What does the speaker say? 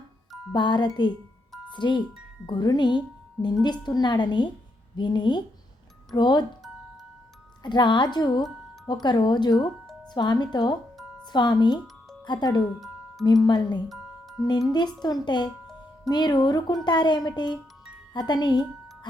భారతి శ్రీ గురుని నిందిస్తున్నాడని విని రాజు ఒకరోజు స్వామితో, స్వామి, అతడు మిమ్మల్ని నిందిస్తుంటే మీరు ఊరుకుంటారేమిటి? అతని